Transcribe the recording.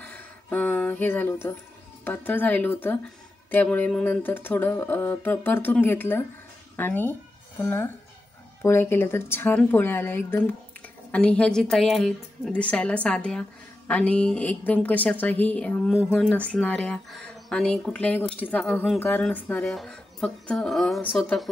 हे झालं होतं, पातळ झालेलं होतं. त्यामुळे मग नंतर थोडं परतून घेतलं आणि पुन्हा पोळ्या केल्या तर छान पोळ्या आल्या एकदम. आणि ह्या जी ताई आहेत दिसायला साध्या आणि एकदम कशाचाही मोह नसणाऱ्या आणि कुठल्याही गोष्टीचा अहंकार नसणाऱ्या, फक्त स्वतः.